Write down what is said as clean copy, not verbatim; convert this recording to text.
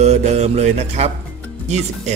อร์เดิมเลยนะครับ 21